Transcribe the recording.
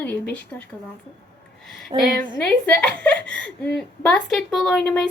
Beşiktaş kazansın. Evet. Neyse. Basketbol oynamayı.